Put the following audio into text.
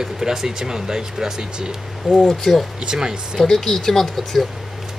プラス1万の打撃プラス1。おお、強い。 1万1000。打撃1万とか強い。